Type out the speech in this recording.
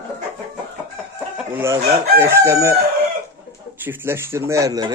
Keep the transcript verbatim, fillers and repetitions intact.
Buralar eşleme, çiftleştirme yerleri.